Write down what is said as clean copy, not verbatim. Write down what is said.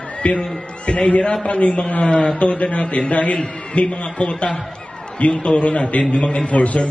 Pero pinahihirapan yung mga toda natin dahil may mga quota yung toro natin, yung mga enforcer.